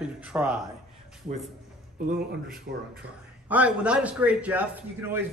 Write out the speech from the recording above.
To try with a little underscore on try. All right, well, that is great, Jeff. You can always